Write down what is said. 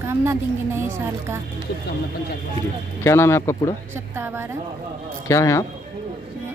कामना देंगे नए साल का। जी, क्या नाम है आपका पूरा? सप्ताह। क्या है आप?